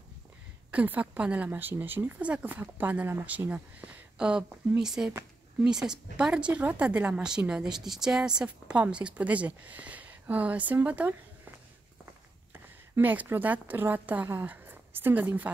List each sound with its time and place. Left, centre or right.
0.7 s speech: right
4.3 s speech: centre
12.5 s a woman's voice: right